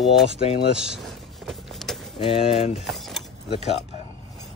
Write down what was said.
Wall stainless and the cup.